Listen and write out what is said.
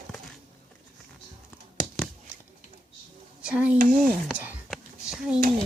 샤이니 엔젤. 샤이니.